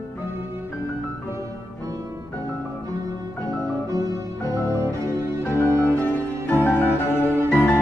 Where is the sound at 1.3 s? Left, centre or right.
Right.